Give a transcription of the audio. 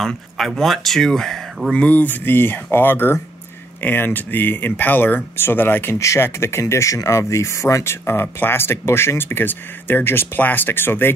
I want to remove the auger and the impeller so that I can check the condition of the front plastic bushings, because they're just plastic, so they